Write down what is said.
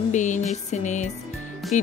Beğenirsiniz.